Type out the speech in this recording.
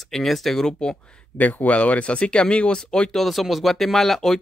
En este grupo de jugadores. Así que, amigos, hoy todos somos Guatemala, hoy.